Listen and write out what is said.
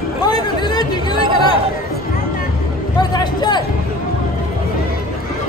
前が出ないといけないから、前出して。